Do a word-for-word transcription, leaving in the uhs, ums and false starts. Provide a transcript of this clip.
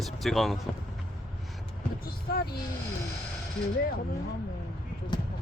쉽지가 않아서. 근데 풋살이 대회 안 하면 좀.